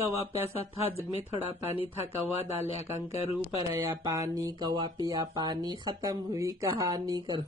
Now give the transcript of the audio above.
कौवा प्यासा था, जग में थोड़ा पानी था, कौवा डालिया कंकर, ऊपर आया पानी, कौवा पिया पानी, खत्म हुई कहानी। कर।